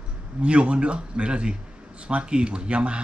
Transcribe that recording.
Nhiều hơn nữa, đấy là gì? Smart Key của Yamaha.